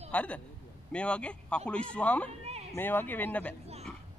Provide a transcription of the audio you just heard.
හරිද? මේ වගේ කකුල ඉස්සුවාම මේ වගේ වෙන්න බෑ.